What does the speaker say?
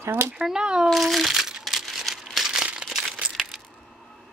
Telling her no.